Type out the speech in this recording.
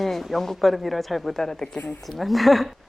영국 발음이라 잘 못 알아듣긴 했지만.